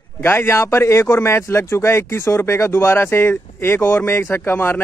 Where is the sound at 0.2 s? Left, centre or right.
Left.